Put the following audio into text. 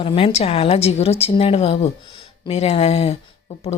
కొరమేను చాలా జిగురు వచ్చిందండి బాబు. మీరు ఇప్పుడు.